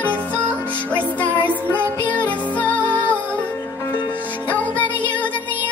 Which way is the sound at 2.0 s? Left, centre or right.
Centre.